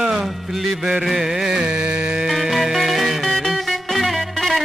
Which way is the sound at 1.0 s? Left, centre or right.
Centre.